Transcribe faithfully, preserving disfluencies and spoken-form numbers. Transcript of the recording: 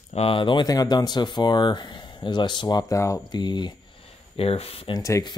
Uh, the only thing I've done so far is I swapped out the air intake.